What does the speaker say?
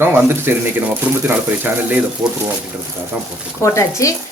வந்துட்டு சரி இன்னைக்கு நம்ம குடும்பத்தின் அலப்பறை சேனல்லே இதை போட்டுருவோம் அப்படின்றதுக்காக தான் போட்டிருக்கோம். போட்டாச்சு.